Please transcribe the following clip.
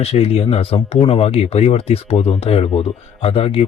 ಶೈಲಿಯನ್ನ ಸಂಪೂರ್ಣವಾಗಿ ಪರಿವರ್ತಿಸಬಹುದು ಅಂತ ಹೇಳ್ಬೋದು. ಆದಾಗ್ಯೂ.